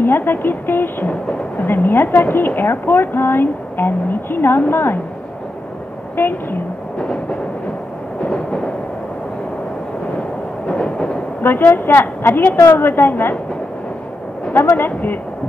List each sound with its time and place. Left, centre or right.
0.0 s a woman's voice: left
6.1 s a woman's voice: left
7.0 s a sound: left
10.7 s a sound: centre
11.4 s a woman's voice: left
14.5 s speech: left
14.9 s speech: left